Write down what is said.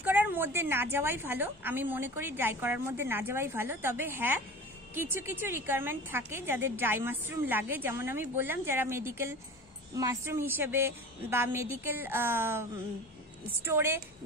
করার মধ্যে না যাওয়াই ভালো, আমি মনে করি ড্রাই করার মধ্যে না যাওয়াই ভালো। তবে হ্যাঁ, কিছু কিছু রিকোয়ারমেন্ট থাকে যাদের ড্রাই মাশরুম লাগে, যেমন আমি বললাম যারা মেডিকেল মাশরুম হিসেবে বা মেডিকেল স্টোরে।